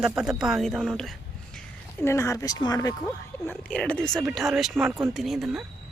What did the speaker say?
ದಪ್ಪ ದಪ್ಪ ಆಗಿದಾವೆ ನೋಡ್ರಿ. ಇನ್ನೇನು ಹಾರ್ವೆಸ್ಟ್ ಮಾಡಬೇಕು. ಇನ್ನೊಂದು 2 ದಿವಸ ಬಿಟ್ಟು ಹಾರ್ವೆಸ್ಟ್ ಮಾಡ್ಕೊತೀನಿ ಇದನ್ನು.